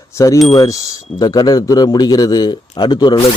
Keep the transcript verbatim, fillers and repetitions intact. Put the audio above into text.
சரி வியூவர்ஸ், இந்த கண்டனத்துடன் முடிகிறது. அடுத்த ஒரு நல்ல.